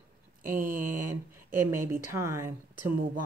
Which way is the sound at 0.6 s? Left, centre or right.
Right.